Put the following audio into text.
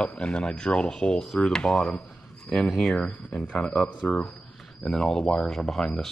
And then I drilled a hole through the bottom in here and kind of up through, and then all the wires are behind this.